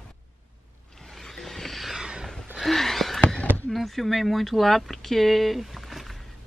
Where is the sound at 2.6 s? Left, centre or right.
Centre.